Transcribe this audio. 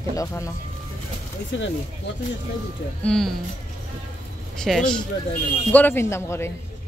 ওখানো। শেষ। ঘরো ফিনতাম করি।